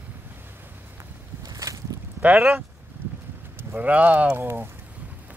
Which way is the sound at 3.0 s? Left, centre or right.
Right.